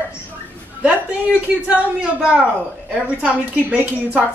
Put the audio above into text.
That thing you keep telling me about. Every time he keep making you talk.